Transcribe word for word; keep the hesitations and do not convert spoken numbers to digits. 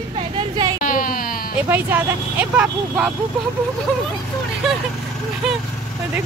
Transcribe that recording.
पैदल जाएंगे। ए भाई ज्यादा, ए बाबू बाबू बाबू बाबू। देखो।